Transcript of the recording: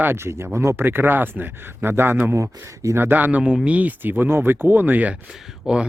Воно прекрасне на даному місці, воно виконує.